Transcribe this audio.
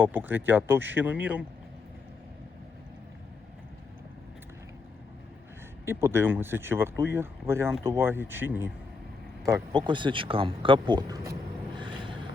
Покриття товщиноміром. І подивимося, чи вартує варіант уваги, чи ні. Так, по косячкам, капот.